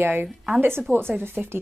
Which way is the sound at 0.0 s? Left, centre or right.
Right.